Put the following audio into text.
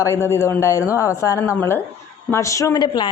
പറയുന്നത് ഇതുകൊണ്ടായിരുന്നു. അവസാനം നമ്മൾ മഷ്റൂമിന്റെ പ്ലാന്റ്.